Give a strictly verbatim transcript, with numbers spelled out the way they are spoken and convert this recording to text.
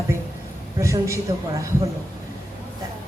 প্রশংসিত করা হলো।